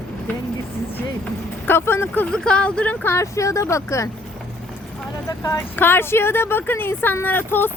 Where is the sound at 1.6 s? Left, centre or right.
Left.